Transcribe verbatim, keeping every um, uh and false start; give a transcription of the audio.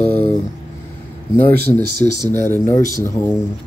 Uh, nursing assistant at a nursing home.